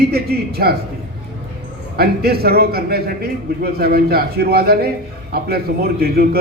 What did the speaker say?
ही त्याची इच्छा असते आणि ते सर्व करण्यासाठी भुजबळ साहेबांच्या आशीर्वादाने आपल्यासमोर जेजुरकर.